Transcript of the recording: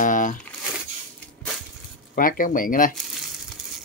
Khóa kéo miệng ở đây.